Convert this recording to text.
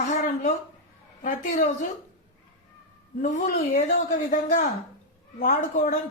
ఆహారంలో ప్రతిరోజు నువ్వులు ఏదో ఒక విధంగా వాడుకోవడం.